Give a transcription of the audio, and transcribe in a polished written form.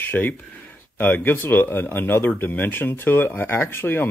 Shape. It gives it another dimension to it. I actually am